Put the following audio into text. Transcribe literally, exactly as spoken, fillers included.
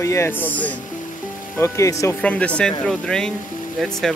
Yes. Central drain. Okay, so from the central drain, let's have.